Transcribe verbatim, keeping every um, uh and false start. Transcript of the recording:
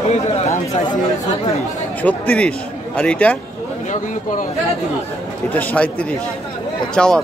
দাম চাইছি ছত্রিশ। ছত্রিশ। আর এটা? এটা সাঁইত্রিশ। চাওয়া।